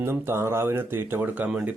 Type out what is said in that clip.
ഇന്നും താറാവിന് തീറ്റ കൊടുക്കാൻ വേണ്ടി.